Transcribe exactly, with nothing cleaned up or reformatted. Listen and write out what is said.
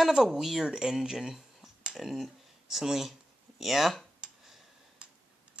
Kind of a weird engine, and suddenly, yeah.